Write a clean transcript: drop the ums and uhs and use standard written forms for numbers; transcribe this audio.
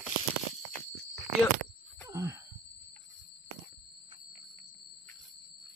Yuk.